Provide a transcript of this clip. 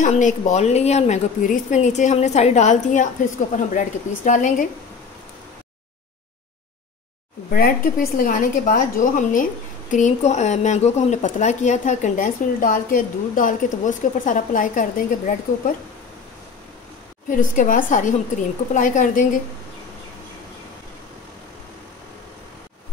हमने एक बॉल ली है और मैंगो प्यूरी इसमें नीचे हमने सारी डाल दिया। फिर इसके ऊपर हम ब्रेड के पीस डालेंगे। ब्रेड के पीस लगाने के बाद जो हमने क्रीम को, मैंगो को हमने पतला किया था कंडेंस मिल्क डाल के, दूध डाल के, तो वो इसके ऊपर सारा अप्लाई कर देंगे ब्रेड के ऊपर। फिर उसके बाद सारी हम क्रीम को अप्लाई कर देंगे।